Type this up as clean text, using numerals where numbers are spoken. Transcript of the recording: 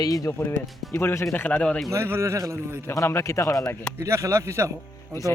এই যে পরিবেশ, এই পরিবেশে কিতা খেলা দেওয়া যাইব? না, এই পরিবেশে খেলা দেওয়া যাইতো। এখন আমরা কিতা করা লাগে? এটা খেলা পিছাও।